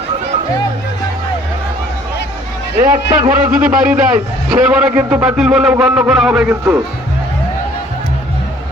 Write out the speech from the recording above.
এই একটা ঘরে যদি বাড়ি দেয় সে ঘরে কিন্তু বাতিল বলে গণ্য করা হবে কিন্তু।